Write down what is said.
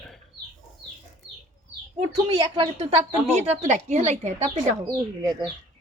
প্রথমে এক লাগে তো তার তো দিয়ে তার তো ডাকিয়ে হেলাইতে হয়, তাতে দেখো। উহিলে।